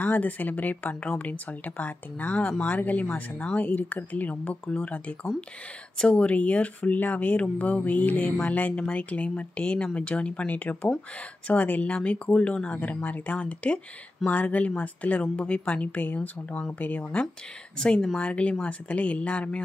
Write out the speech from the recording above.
அதை செலிப்ரேட் பண்ணுறோம் அப்படின்னு சொல்லிட்டு பார்த்தீங்கன்னா, மார்கழி மாதம் தான் இருக்கிறதுலே ரொம்ப குளிர் அதிகம். ஸோ ஒரு இயர் ஃபுல்லாகவே ரொம்ப வெயில், மழை இந்த மாதிரி கிளைமேட்டே நம்ம ஜேர்னி பண்ணிகிட்ருப்போம். ஸோ அது எல்லாமே கூல் டவுன் ஆகிற மாதிரி தான் வந்துட்டு மார்கழி மாதத்துல ரொம்பவே பனி பெய்யும்னு சொல்லுவாங்க பெரியவங்க. ஸோ இந்த மார்கழி மாதத்துல எல்லாருமே.